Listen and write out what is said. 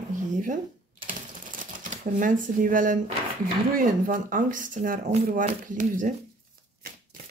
Geven. Voor mensen die willen groeien van angst naar onvoorwaardelijke liefde.